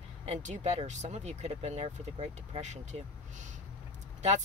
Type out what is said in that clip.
and do better. Some of you could have been there for the Great Depression, too. That's